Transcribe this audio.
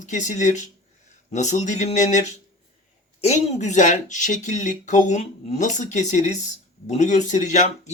Kesilir, nasıl dilimlenir, en güzel şekilli kavun nasıl keseriz bunu göstereceğim.